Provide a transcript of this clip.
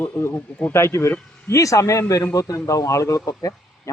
കൂട്ടായിട്ട് വരും. ഈ സമയം വരുമ്പോൾ ഉണ്ടാവും ആളുകൾക്കൊക്കെ.